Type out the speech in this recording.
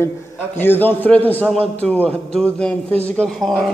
Okay. You don't threaten someone to do them physical harm.